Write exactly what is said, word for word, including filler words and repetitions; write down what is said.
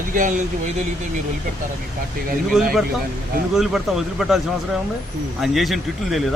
రాజకీయాల నుంచి వైదొలిగితే మీరు వదిలిపెడతారా మీ పార్టీ కానీ? ఎందుకు వదిలిపెడతాం? ఎందుకు వదిలిపెడతాం? వదిలిపెట్టాల్సిన అవసరం ఏముంది? ఆయన చేసిన ట్విట్లు తెలియదు.